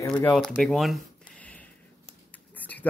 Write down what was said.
Here we go with the big one. It's